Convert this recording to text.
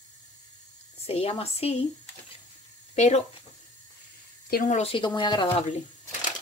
Se llama así, pero tiene un olorcito muy agradable.